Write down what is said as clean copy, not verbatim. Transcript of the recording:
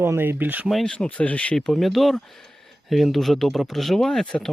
В неї більш-менш, ну це ж ще й помідор. Він дуже добре приживається.